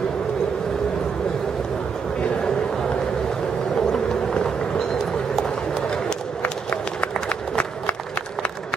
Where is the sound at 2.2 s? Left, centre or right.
Centre.